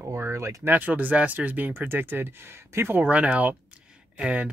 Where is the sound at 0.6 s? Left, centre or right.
Right.